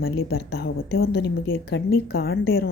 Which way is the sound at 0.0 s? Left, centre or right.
Left.